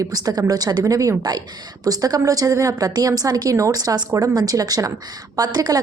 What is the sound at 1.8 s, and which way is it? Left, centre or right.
A woman's voice, right.